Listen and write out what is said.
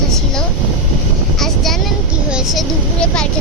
ছিল। আজ জানেন কি হয়েছে? দুপুরে পার্কে।